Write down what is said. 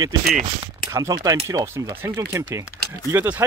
뜻이 감성 따윈 필요 없습니다. 생존 캠핑. 이것도.